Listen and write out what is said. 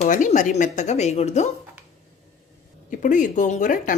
మరీ మెత్తగా వేయకూడదు. ఇప్పుడు ఈ గోంగూర.